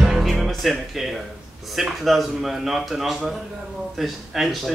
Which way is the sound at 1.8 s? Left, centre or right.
Centre.